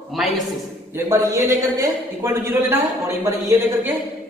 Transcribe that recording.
-6। एक बार ये लेकर के इक्वल टू 0 लेना है और एक बार ये लेकर के।